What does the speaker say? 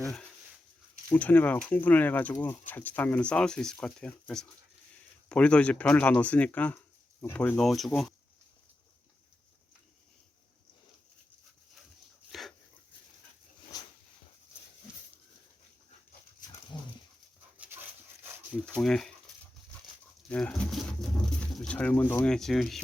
홍천이가 흥분을 해가지고 자칫하면 싸울 수 있을 것 같아요. 그래서 보리도 이제 변을 다 넣었으니까 보리 넣어주고, 이 동해, 예, 젊은 동해 지금.